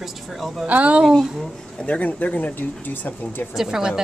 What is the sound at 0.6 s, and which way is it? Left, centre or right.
Speech, right.